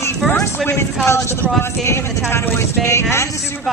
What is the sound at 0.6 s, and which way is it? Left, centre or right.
Speech, left.